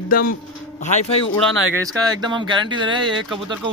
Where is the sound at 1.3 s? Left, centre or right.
Centre.